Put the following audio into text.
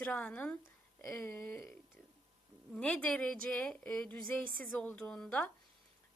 İftiranın ne derece düzeysiz olduğunda.